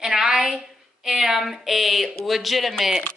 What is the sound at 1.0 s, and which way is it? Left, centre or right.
Speech, centre.